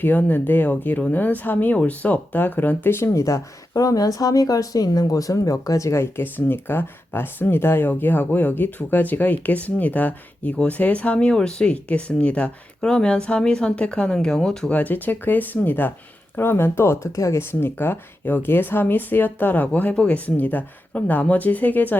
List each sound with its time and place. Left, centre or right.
0.0 s speech: left; by 14.7 s centre
14.7 s speech: left